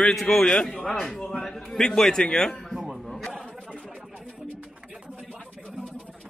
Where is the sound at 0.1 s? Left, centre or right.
Centre.